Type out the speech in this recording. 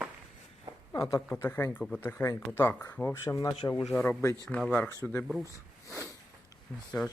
Ну, а так потихеньку, потихеньку. Так, в общем, почав уже робити наверх сюди брус. Ось.